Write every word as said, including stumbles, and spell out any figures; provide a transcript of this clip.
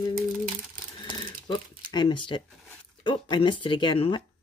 Oh, I missed it. Oh, I missed it again. What?